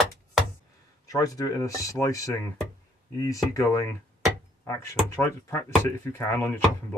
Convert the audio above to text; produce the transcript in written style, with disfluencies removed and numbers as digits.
Try to do it in a slicing, easy-going action. Try to practice it if you can on your chopping block.